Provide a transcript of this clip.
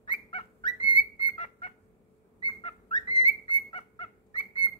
(no speech)